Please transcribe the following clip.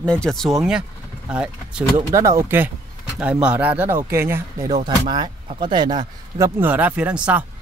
Lên trượt xuống nhé. Đấy, sử dụng rất là ok. Đấy, mở ra rất là ok nhé, để đồ thoải mái và có thể là gập ngửa ra phía đằng sau.